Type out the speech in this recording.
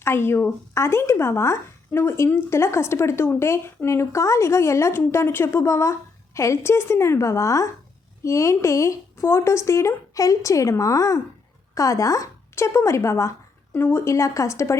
అయ్యో అదేంటి బావా, నువ్వు ఇంతలా కష్టపడుతూ ఉంటే నేను ఖాళీగా ఎలా ఉంటాను చెప్పు బావా. హెల్ప్ చేస్తున్నాను బావా. ఏంటి ఫొటోస్ తీయడం హెల్ప్ చేయడమా కాదా చెప్పు మరి బావా. నువ్వు ఇలా కష్టపడి.